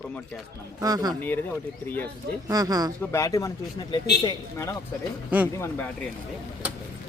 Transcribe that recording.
Promote చేస్తున్నాము. ఒకటి 1 year, ఒకటి 3 years. So battery మనం చూసినట్లయితే మేడం ఒకసారి, ఇది మన బ్యాటరీ అనేది.